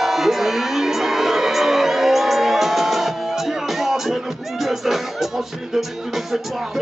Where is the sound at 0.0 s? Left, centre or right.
Centre.